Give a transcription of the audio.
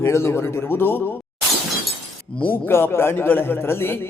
ಹೇಳಲು ಹೊರಟಿರುವುದು ಮೂಕ ಪ್ರಾಣಿಗಳ ಹೆಸರಲ್ಲಿ.